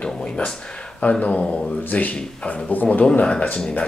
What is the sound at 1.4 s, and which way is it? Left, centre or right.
Speech, left.